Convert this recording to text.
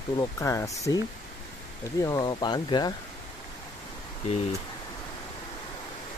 Lokasi. Jadi yo panggah. Iki.